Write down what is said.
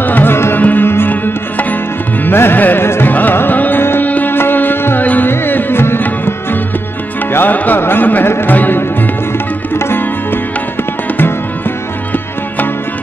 रंग महल था ये दिल, प्यार का रंग महल था ये।